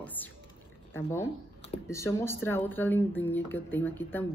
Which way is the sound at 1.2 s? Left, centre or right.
Centre.